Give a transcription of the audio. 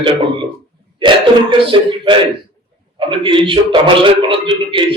এটা বললো, এত লোকের স্যাক্রিফাইস, আমরা কি এইসব তামাশা করার জন্য কি?